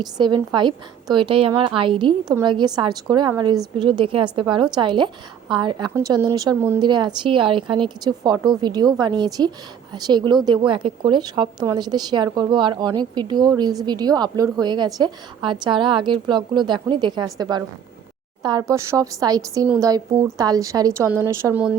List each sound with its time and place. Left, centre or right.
0.0 s a woman's voice: centre